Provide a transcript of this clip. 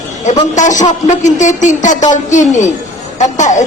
এবং তার স্বপ্ন কিন্তু এই তিনটা দলকে নিয়ে।